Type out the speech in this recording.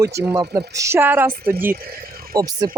Потім ще раз тоді обсипаю.